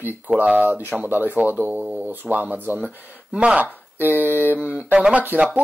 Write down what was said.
piccola, diciamo, dalle foto su Amazon, ma è una macchina.